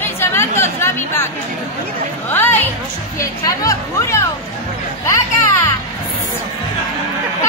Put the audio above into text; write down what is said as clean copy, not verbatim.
Estoy llamando yo a mi vaca. ¡Ay! ¡Y está oscuro! ¡Vaca!